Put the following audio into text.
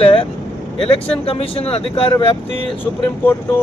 Election commission ಅಧಿಕಾರ ವ್ಯಾಪ್ತಿ supreme court.